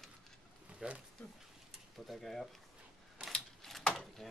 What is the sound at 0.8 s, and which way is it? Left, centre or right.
Speech, centre.